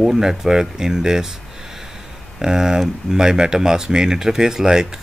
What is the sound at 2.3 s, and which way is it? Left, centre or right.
Speech, centre.